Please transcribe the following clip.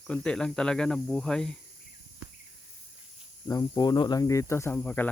Kunti lang talaga na buhay. Ng puno lang dito sa.